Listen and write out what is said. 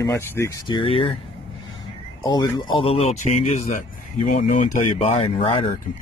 Much the exterior. All the little changes that you won't know until you buy and ride are